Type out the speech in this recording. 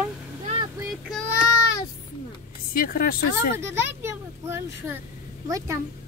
Да, прекрасно. Все хорошо. А мама, дай мне мой планшет. Вот там.